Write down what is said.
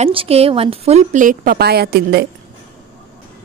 ಲಂಚ್ಗೆ ಒಂದು full plate papaya ತಿಂದೆ.